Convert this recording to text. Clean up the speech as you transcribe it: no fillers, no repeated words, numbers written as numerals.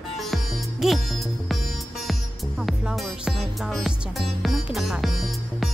Gi! Oh, flowers. May flowers dyan. Anong kinakain?